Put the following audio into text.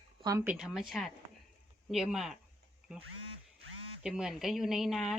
ความเป๋นธรรมชาติเยอะมากเนาะ จะเหมือนกับอยู่ในนา